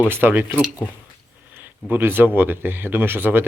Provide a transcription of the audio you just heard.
Ставлять трубку, будуть заводити. Я думаю, що заведе.